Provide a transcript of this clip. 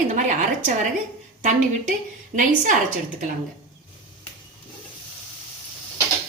இந்த மாதிரி அரைச்ச பிறகு தண்ணி விட்டு நைஸாக அரைச்சி எடுத்துக்கலாங்க.